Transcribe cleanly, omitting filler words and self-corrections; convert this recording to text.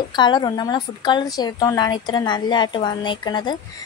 കളറുണ്ട്. നമ്മൾ food colour ചേർത്തുകൊണ്ടാണ് ഇത്ര നല്ലതായിട്ട് വന്നേക്കണത്.